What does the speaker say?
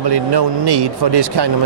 No need for this kind of.